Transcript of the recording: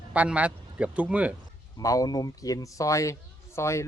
ปั่นมาเกือบทุกมื้อ เหมาหนุ่มจีนซอย